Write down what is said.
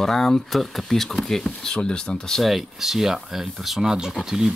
Rant, capisco che Soldier 76 sia il personaggio che utilizza.